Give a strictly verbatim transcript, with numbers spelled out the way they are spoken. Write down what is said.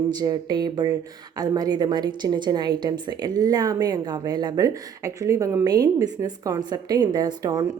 பெஞ்சு, table, அது மாதிரி இது மாதிரி சின்ன சின்ன ஐட்டம்ஸ் எல்லாமே அங்கே அவைலபிள். ஆக்சுவலி இவங்க மெயின் பிஸ்னஸ் கான்செப்டே இந்த ஸ்டோன்.